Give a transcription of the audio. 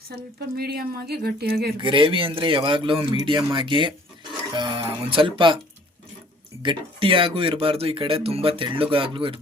ಸ್ವಲ್ಪ ಮೀಡಿಯಮ್ ಆಗಿ ಗಟ್ಟಿಯಾಗಿ ಇರಬೇಕು. ಗ್ರೇವಿ ಅಂದರೆ ಯಾವಾಗಲೂ ಮೀಡಿಯಮ್ ಆಗಿ, ಒಂದು ಸ್ವಲ್ಪ ಗಟ್ಟಿಯಾಗೂ ಇರಬಾರ್ದು, ಈ ಕಡೆ ತುಂಬ ತೆಳ್ಳಗಾಗ್ಲೂ.